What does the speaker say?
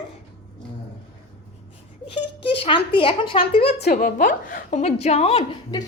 কি শান্তি, এখন শান্তি পাচ্ছ বাবা? আমার জান।